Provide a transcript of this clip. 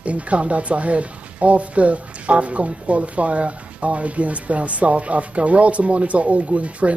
In CAN, that's ahead of the AFCON qualifier against South Africa. We're also monitor ongoing trend.